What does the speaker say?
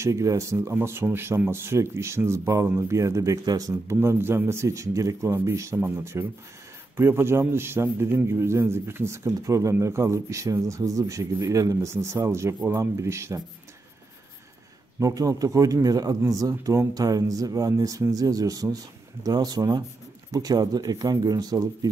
İşe girersiniz ama sonuçlanmaz. Sürekli işiniz bağlanır, bir yerde beklersiniz. Bunların düzelmesi için gerekli olan bir işlem anlatıyorum. Bu yapacağımız işlem dediğim gibi üzerinizdeki bütün sıkıntı problemleri kaldırıp işlerinizin hızlı bir şekilde ilerlemesini sağlayacak olan bir işlem. Nokta nokta koyduğum yere adınızı, doğum tarihinizi ve anne isminizi yazıyorsunuz. Daha sonra bu kağıdı ekran görüntüsü alıp bir